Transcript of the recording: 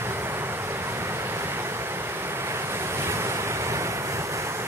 (no speech)